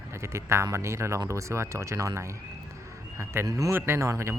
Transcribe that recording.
เราจะติดตามวันนี้เราลองดูซิว่าจอจะนอนไหน แต่มืดแน่นอนเขาจะ